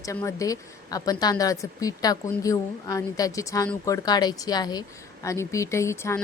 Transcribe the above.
त्याच्यामध्ये आपण तांदळाचं पीठ टाकून घेऊ आणि त्याची छान उकड काढायची आहे आणि पीठही छान.